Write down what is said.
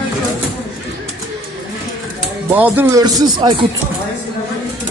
Bahadır vs Aykut.